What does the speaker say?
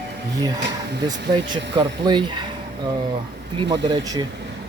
Є дисплейчик, CarPlay, кліма, до речі.